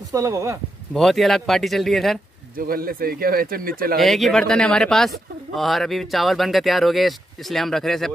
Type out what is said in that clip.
तो अलग होगा। बहुत ही अलग पार्टी चल रही है इधर। जो गल्ले सही क्या है, नीचे लगा। एक ही बर्तन है हमारे पास और अभी चावल बनकर तैयार हो गए, इसलिए हम रख रहे हैं।